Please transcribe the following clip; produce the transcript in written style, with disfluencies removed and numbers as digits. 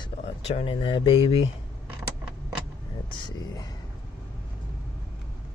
Start turning that baby. Let's see.